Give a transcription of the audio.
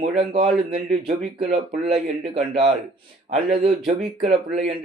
முழங்கால் நின்று ஜெபிக்கிற பிள்ளை என்று கண்டால், அல்லது ஜெபிக்கிற பிள்ளை என்று.